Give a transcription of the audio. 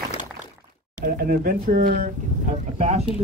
An adventurer, a fashion